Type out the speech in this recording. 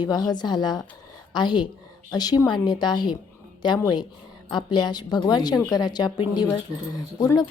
विवाह झाला आहे अशी मान्यता आहे. त्यामुळे आपल्या भगवान शंकराच्या पिंडीवर पूर्ण.